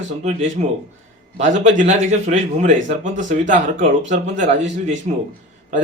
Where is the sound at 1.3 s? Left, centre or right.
Right.